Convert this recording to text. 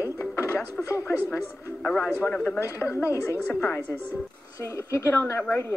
Just before Christmas, arrives one of the most amazing surprises. See, if you get on that radio.